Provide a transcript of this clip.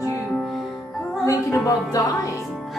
You thinking about dying.